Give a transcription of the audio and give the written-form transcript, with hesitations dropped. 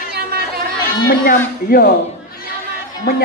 Iya.